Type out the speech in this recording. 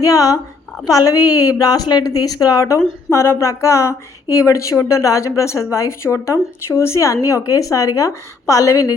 పల్లవి bracelet తీసుకురావటం, మరో ప్రక్క ఈవిడ చూడటం, రాజంప్రసాద్ వైఫ్ చూడటం చూసి అన్నీ ఒకేసారిగా పల్లవి.